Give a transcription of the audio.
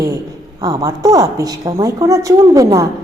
আমার তো আপিস কামাই করা চলবে না।